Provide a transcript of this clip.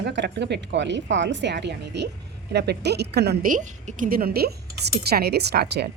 కరెక్ట్గా పెట్టుకోవాలి ఫాల్ శారీ అనేది. ఇలా పెట్టి ఇక్కడ నుండి కింది నుండి స్టిచ్ అనేది స్టార్ట్ చేయాలి.